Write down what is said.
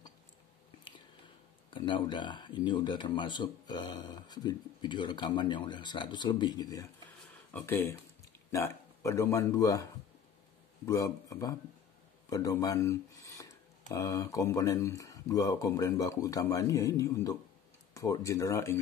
Karena ini udah termasuk video rekaman yang udah 100 lebih gitu ya. Oke. Nah, pedoman dua apa? Pedoman komponen, dua komponen baku utamanya ini untuk for General English.